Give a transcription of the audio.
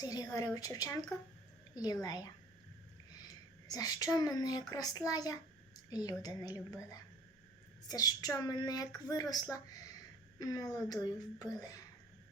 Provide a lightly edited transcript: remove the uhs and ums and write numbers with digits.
Григорович Шевченко, "Лілея". За що мене, як росла я, люди не любили? За що мене, як виросла, молодою вбили?